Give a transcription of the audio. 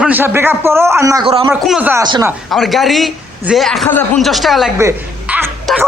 সাথে ব্রেকআপ করো আর না করো, আমার কোনো যায় আসে না। আমার গাড়ি যে 1050 টাকা লাগবে, 1 টাকা।